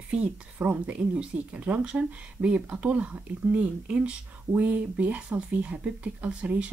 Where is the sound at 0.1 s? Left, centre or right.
Centre.